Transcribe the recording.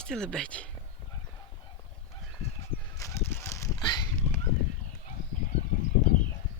Лебедь.